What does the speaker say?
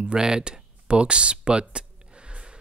Read books, but.